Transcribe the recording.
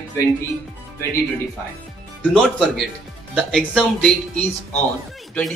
20, 2025. Do not forget, the exam date is on 20.